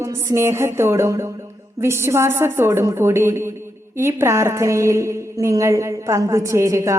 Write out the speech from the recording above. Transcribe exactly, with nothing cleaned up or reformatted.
സ്നേഹത്തോടും വിശ്വാസത്തോടും കൂടി ഈ പ്രാർത്ഥനയിൽ നിങ്ങൾ പങ്കുചേരുക.